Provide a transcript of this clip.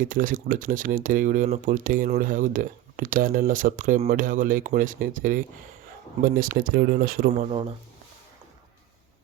ತಿಳಿಸಿಕೊಡುತ್ತೇನೆ ಸ್ನೇಹಿತರೆ. ವಿಡಿಯೋನ ಪೂರ್ತಿಯಾಗಿ ನೋಡಿ ಹಾಗೂ ಚಾನೆಲ್ನ ಸಬ್ಸ್ಕ್ರೈಬ್ ಮಾಡಿ ಹಾಗೂ ಲೈಕ್ ಮಾಡಿ ಸ್ನೇಹಿತರೆ. ಬನ್ನಿ ಸ್ನೇಹಿತರೆ, ವಿಡಿಯೋನ ಶುರು ಮಾಡೋಣ.